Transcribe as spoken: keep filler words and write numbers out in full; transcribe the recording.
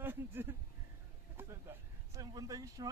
Anjir. Sing penting.